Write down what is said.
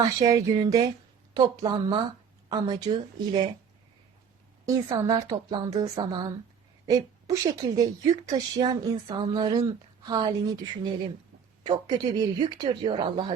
Mahşer gününde toplanma amacı ile insanlar toplandığı zaman ve bu şekilde yük taşıyan insanların halini düşünelim. Çok kötü bir yüktür diyor Allah.